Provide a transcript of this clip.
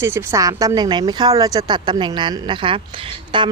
43 ตำแหน่งไหนไม่เข้าเราจะตัดตำแหน่งนั้นนะคะ ตำ